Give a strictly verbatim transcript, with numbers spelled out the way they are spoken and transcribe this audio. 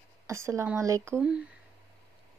अस्सलाम वालेकुम।